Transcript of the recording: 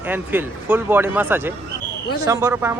And feel, full body massage आहे. 100 रुपये.